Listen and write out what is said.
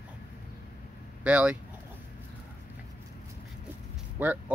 Bailey. Where?